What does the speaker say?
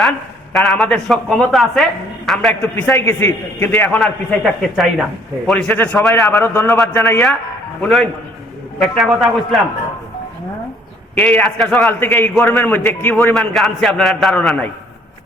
কারণ আমাদের সক্ষমতা আছে, আমরা একটু পিছাই গেছি, কিন্তু এখন আর পিছাই থাকতে চাই না। পরিশেষে সবাই আবারও ধন্যবাদ জানাইয়া শুনুন একটা কথা কইছিলাম, এই আজকে সকাল থেকে এই গরমের মধ্যে কি পরিমাণ গামছি আপনার ধারণা নাই।